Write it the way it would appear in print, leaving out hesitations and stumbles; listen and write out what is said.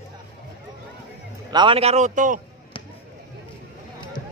Lawan Karuto.